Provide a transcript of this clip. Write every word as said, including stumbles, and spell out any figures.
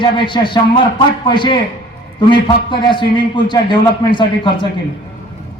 त्याच्यापेक्षा शंभर पट पैसे तुम्ही फक्त त्या स्विमिंग पूलच्या डेव्हलपमेंटसाठी खर्च केले.